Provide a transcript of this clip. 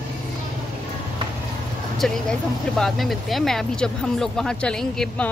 चलिए गाइस हम फिर बाद में मिलते हैं। मैं अभी जब हम लोग वहाँ चलेंगे।